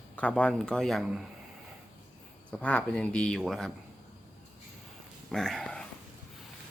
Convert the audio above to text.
คาร์บอนก็ยัง สภาพเป็นยังดีอยู่นะครับ มา